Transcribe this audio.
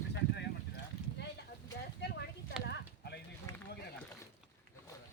ಏನ್ ಮಾಡ್ತೀರಾ? ಇಲ್ಲ ಇಲ್ಲ, ಅದು ಜಾಸ್ತಿ ಒಣಗಿತ್ತಲ್ಲ. ಅಲ್ಲ, ಇದು ಹೋಗಿದೆ ಕಾಣ್ತದೆ.